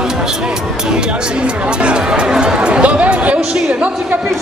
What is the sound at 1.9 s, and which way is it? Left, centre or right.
Chatter, centre.